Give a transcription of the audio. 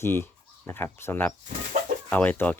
นะครับ สำหรับเอาไว้ตอก